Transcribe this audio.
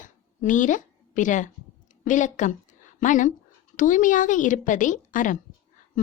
நீர பிற. விளக்கம்: மனம் தூய்மையாக இருப்பதே அறம்.